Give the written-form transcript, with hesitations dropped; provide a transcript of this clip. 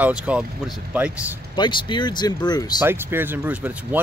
It's called, what is it, Bikes? Bikes, Beards, and Brews. Bikes, Beards, and Brews, but it's one